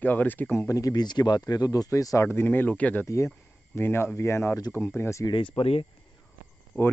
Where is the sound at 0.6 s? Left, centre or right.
Left.